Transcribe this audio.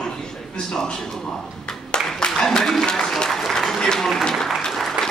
Mr. Akshay Kumar. I'm very glad, sir, you came on board.